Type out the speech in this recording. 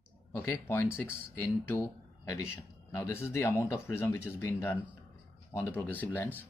Okay, 0.6 into addition. Now this is the amount of prism which has been done on the progressive lens.